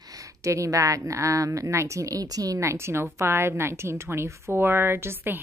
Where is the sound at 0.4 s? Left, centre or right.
Right.